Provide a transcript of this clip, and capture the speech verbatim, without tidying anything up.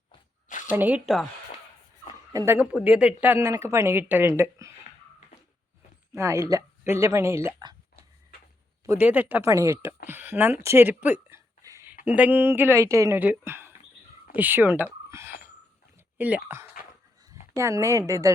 പണി കിട്ടുമോ? എന്തെങ്കിലും പുതിയത് ഇട്ടാൽ നിനക്ക് പണി കിട്ടലുണ്ട്. ആ ഇല്ല, വലിയ പണിയില്ല. പുതിയതിട്ടാൽ പണി കിട്ടും. എന്നാൽ ചെരുപ്പ് എന്തെങ്കിലും ആയിട്ട് അതിനൊരു ഇഷ്യൂ ഉണ്ടാവും. ഇല്ല, ഞാൻ അന്നേ ഉണ്ട് ഇത്.